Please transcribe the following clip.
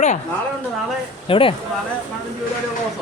എവിടെയാ? എവിടെയാ?